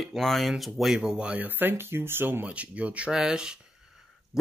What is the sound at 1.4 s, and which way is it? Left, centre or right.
Speech, right.